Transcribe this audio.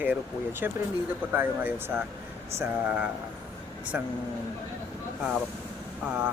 Po yan. Siyempre, dito po tayo ngayon sa isang